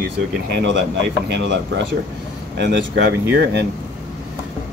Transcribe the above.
So it can handle that knife and handle that pressure. And that's grabbing here and.